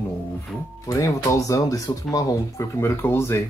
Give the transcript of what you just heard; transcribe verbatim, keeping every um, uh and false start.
Novo. Porém, eu vou estar usando esse outro marrom, foi o primeiro que eu usei.